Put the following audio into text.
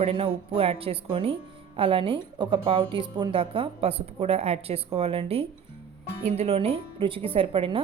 పడిన ఉప్పు యాడ్ చేసుకొని అలానే ఒక పావు టీ స్పూన్ దాకా పసుపు కూడా యాడ్ చేసుకోవాలండి. ఇందులోనే రుచికి సరిపడిన